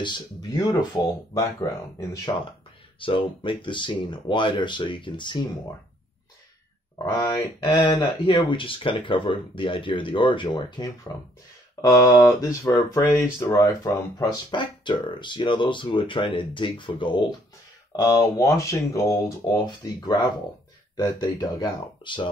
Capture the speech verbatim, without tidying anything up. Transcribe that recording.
This beautiful background in the shot. So make the scene wider so you can see more. All right, and here we just kind of cover the idea of the origin, where it came from. Uh, this verb phrase derived from prospectors, you know, those who were trying to dig for gold, uh, washing gold off the gravel that they dug out. So.